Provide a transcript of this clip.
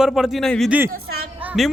પડતી નહીં. વિધિ.